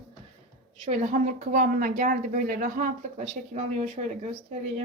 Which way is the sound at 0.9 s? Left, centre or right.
Right.